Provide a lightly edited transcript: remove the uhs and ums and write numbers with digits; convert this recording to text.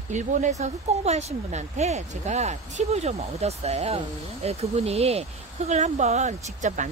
일본에서 흙 공부하신 분한테 제가 팁을 좀 얻었어요. 네. 그분이 흙을 한번 직접